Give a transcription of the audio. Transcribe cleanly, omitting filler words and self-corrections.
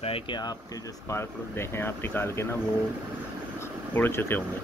है कि आपके जो स्पार्क प्लग देखें आप निकाल के ना, वो उड़ चुके होंगे।